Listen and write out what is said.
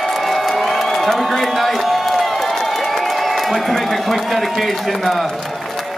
Have a great night. I'd like to make a quick dedication.